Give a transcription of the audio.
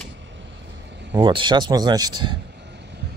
Вот, сейчас мы, значит,